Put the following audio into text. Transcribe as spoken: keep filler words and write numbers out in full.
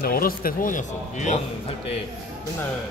근데 어렸을 때 소원이었어. 유희왕 살 때 맨날.